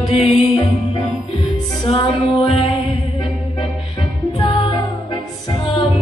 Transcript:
Somewhere.